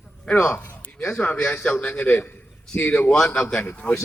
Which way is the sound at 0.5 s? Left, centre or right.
Left.